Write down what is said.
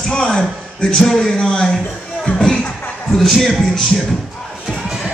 Time that Joey and I compete for the championship.